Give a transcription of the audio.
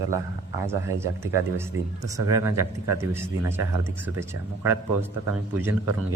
चला, आज आहे जागतिक आदिवासी दिन, तर सगळ्यांना जागतिक आदिवासी दिनाच्या हार्दिक शुभेच्छा. मोखाड्यात पोहोचताच आम्ही पूजन करून.